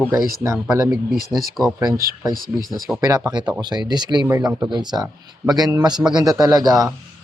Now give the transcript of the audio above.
Guys ng palamig business ko, french fries business ko. Pinapakita ko sa'yo. Disclaimer lang to guys ha. Mas maganda talaga.